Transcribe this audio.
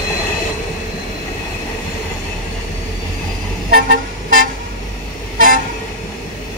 (no speech)